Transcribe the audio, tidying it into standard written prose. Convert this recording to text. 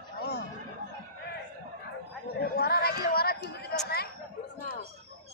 ওরা রাখলে ওরা চিনি দিবে না।